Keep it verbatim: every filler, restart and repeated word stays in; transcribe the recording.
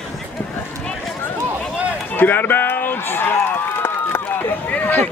Get out of bounds.